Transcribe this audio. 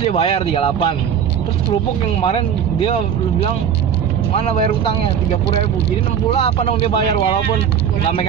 Dia bayar 38. Terus kerupuk yang kemarin dia bilang mana bayar utangnya 30.000. Jadi 68 dong dia bayar walaupun nggak.